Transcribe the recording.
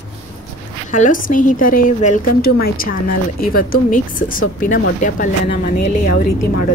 Hello ಸ್ನೇಹಿತರೆ, welcome to my channel. ಇವತ್ತು mix ಸೊಪ್ಪಿನ ಮೊಟ್ಟೆ ಪಲ್ಯನ ಮನೆಯಲ್ಲಿ ಯಾವ ರೀತಿ ಮಾಡೋದು.